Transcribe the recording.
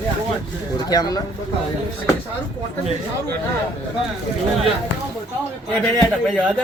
ઓળખ્યા અમને? એ બે.